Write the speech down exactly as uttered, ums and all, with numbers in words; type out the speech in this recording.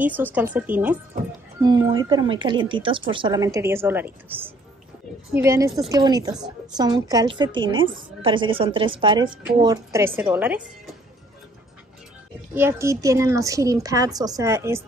Y sus calcetines muy pero muy calientitos por solamente diez dolaritos. Y vean estos qué bonitos. Son calcetines. Parece que son tres pares por trece dólares. Y aquí tienen los heating pads, o sea, es